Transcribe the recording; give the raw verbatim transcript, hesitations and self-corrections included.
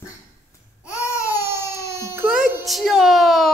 Good job.